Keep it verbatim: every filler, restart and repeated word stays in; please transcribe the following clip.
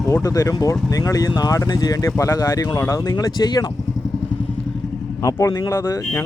Vote തരുമ്പോൾ നിങ്ങൾ ഈ നാടിന് ചെയ്യേണ്ട പല കാര്യങ്ങളുണ്ട്, അത് നിങ്ങൾ ചെയ്യണം. അപ്പോൾ നിങ്ങളത് ഞങ്ങൾ.